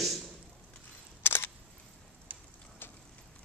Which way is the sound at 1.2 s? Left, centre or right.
Left.